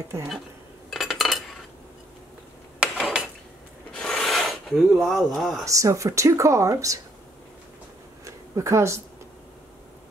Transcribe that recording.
Like that. Ooh la la. So for 2 carbs, because